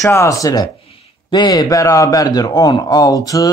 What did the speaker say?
Hasili B bərabərdir 16.